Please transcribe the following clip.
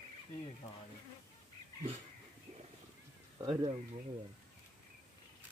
ये कहाँ है? अरे।